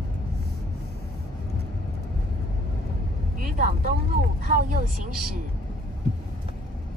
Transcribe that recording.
渔港东路靠右行驶。